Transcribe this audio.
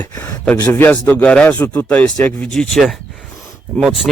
Także wjazd do garażu tutaj jest, jak widzicie, mocniej.